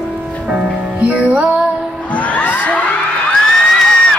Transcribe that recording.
You are.